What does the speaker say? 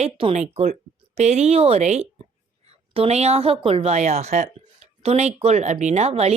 துணைக்கொள், பெரியோரை துணையாக கொள்வாயாக. துணைக்கொள் அப்படின்னா வழி.